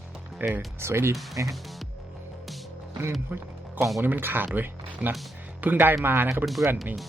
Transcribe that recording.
เออ สวยดีนะฮะ เฮ้ยกล่องตรงนี้มันขาดเว้ยนะ เพิ่งได้มานะครับเพื่อนๆนี่